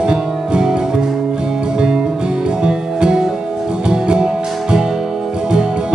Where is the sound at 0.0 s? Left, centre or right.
Right.